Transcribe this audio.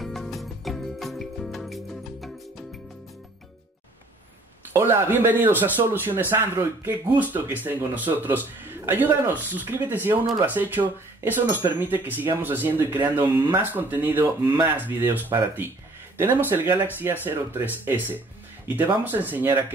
Hola, bienvenidos a Soluciones Android. Qué gusto que estén con nosotros. Ayúdanos, suscríbete si aún no lo has hecho. Eso nos permite que sigamos haciendo y creando más contenido, más videos para ti. Tenemos el Galaxy A03s y te vamos a enseñar a que